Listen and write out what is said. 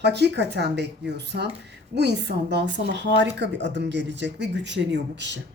Hakikaten bekliyorsan bu insandan sana harika bir adım gelecek ve güçleniyor bu kişi.